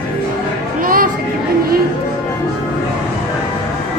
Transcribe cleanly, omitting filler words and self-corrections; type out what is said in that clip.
Nossa, que bonito.